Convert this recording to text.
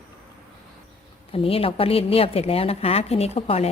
ตอนนี้เราก็รีดเรียบเสร็จแล้วนะคะ แค่นี้ก็พอแล้ว